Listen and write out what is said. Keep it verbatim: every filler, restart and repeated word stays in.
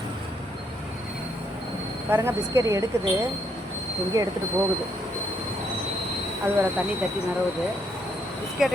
பாருங்கள், பிஸ்கெட் எடுக்குது, எங்கேயோ எடுத்துகிட்டு போகுது. அது வேறு தண்ணி தட்டி நிறவுது பிஸ்கெட்.